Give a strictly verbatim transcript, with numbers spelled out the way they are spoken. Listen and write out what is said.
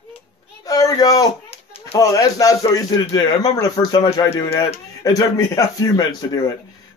There we go. Oh, that's not so easy to do. I remember the first time I tried doing that, it took me a few minutes to do it.